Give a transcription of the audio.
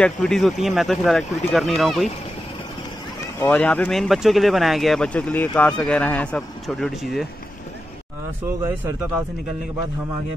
Activities होती हैं, मैं तो फिलहाल एक्टिविटी कर नहीं रहा हूँ कोई। और यहाँ पे मेन बच्चों के लिए बनाया गया है, बच्चों के लिए कार्स वगैरह हैं, सब छोटी छोटी चीज़ें। सो गाइस, सरिता ताल से निकलने के बाद हम आ गए।